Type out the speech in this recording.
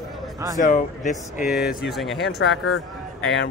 So this is using a hand tracker, and